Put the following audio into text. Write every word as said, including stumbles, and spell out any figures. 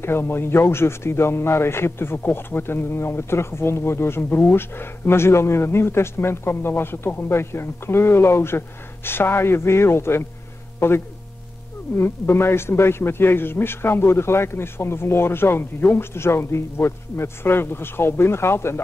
Helemaal in Jozef die dan naar Egypte verkocht wordt en dan weer teruggevonden wordt door zijn broers. En als je dan in het Nieuwe Testament kwam, dan was het toch een beetje een kleurloze, saaie wereld. En wat ik, bij mij is het een beetje met Jezus misgegaan door de gelijkenis van de verloren zoon. Die jongste zoon die wordt met vreugdegeschal binnengehaald en de